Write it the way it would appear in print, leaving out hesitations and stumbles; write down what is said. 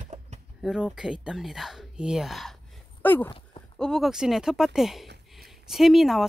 이렇게 있답니다. 이야, 어이구, 어부각신의 텃밭에 샘이 나왔.